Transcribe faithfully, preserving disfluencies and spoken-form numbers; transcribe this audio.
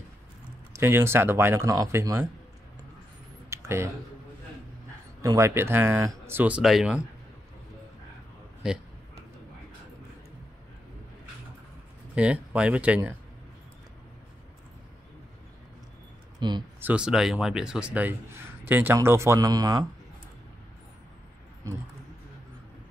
អញ្ចឹងយើងសាកទៅវាយនៅក្នុង Office មើល។ OK យើងវាយពាក្យថាសួស្តីមកនេះហេវាយវាចេញសួស្តីយើងវាយពាក្យសួស្តីចេញចង់ដូរ font ហ្នឹងមក។